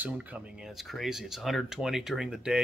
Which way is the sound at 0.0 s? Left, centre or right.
Right.